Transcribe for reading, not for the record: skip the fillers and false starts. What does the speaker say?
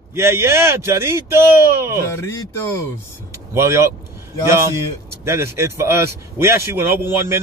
Yeah, Jarritos. Jarritos. Well, y'all, see it. That is it for us. We actually went over 1 minute.